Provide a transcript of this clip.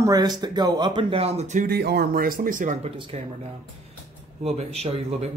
Armrests that go up and down, the 2D armrest. Let me see if I can put this camera down a little bit and show you a little bit.